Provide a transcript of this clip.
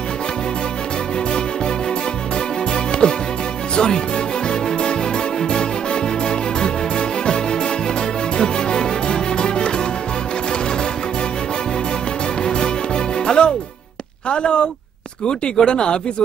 Sorry. Hello hello, scooty కూడా నా office.